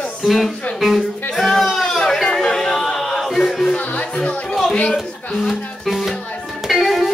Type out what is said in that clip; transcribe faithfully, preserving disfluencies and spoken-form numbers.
Children just pissing. I feel like a bitch, but I now just realise.